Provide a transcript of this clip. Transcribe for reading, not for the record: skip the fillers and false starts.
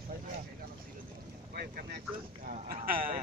Quay camera trước.